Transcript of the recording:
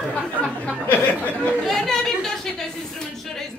Nē, nē, Viktor, šitais instruments šoreiz.